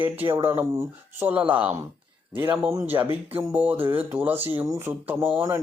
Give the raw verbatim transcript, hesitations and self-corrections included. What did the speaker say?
ஏற்றியவுடனும் சொல்லலாம். தினமும் ஜபிக்கும் போது துளசியும் சுத்தமான.